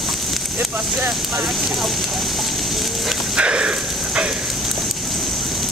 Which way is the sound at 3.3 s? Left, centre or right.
Right.